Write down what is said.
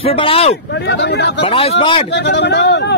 Speed बढ़ाओ, बढ़ाओ speed.